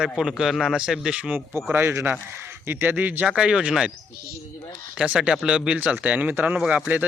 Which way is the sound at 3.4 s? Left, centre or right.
Centre.